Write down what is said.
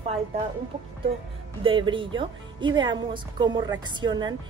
Falta un poquito de brillo y veamos cómo reaccionan.